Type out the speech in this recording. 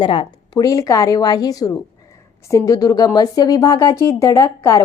पुढील कार्यवाही सुरू. सिंधुदुर्ग मत्स्य विभागाची धडक कारवाई.